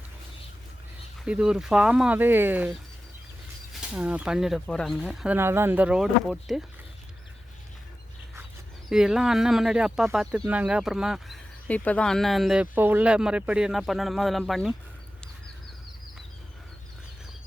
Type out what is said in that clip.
இது ஒரு ஃபார்மாகவே பண்ணிட போகிறாங்க. அதனால தான் இந்த ரோடு போட்டு இதெல்லாம் அண்ணன் முன்னாடி அப்பா பார்த்துருந்தாங்க. அப்புறமா இப்போ தான் அண்ணன் இந்த இப்போ உள்ள முறைப்படி என்ன பண்ணணுமோ அதெல்லாம் பண்ணி.